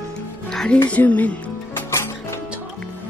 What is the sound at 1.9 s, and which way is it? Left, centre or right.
Music, left.